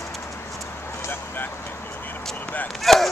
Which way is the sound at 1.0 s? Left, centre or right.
Left.